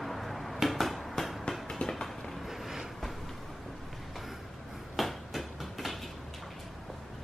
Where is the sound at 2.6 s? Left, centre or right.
Centre.